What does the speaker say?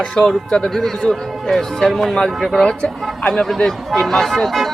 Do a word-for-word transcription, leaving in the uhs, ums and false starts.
সহ রূপচাঁদা বিভিন্ন কিছু স্যালমন মাছ বিক্রি করা হচ্ছে। আমি আপনাদের এই মাছের।